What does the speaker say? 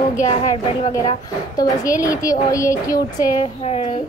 हो गया हेडबैंड वगैरह, तो बस ये ली थी। और ये क्यूट से।